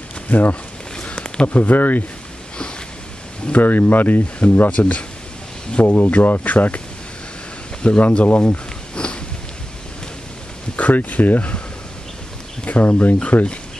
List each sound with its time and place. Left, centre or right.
0.3 s speech: left
1.0 s a sound: left
1.5 s speech: left
3.5 s speech: left
4.6 s speech: left
5.9 s speech: left
7.8 s speech: left
8.3 s sniff: left
10.8 s speech: left
12.6 s speech: left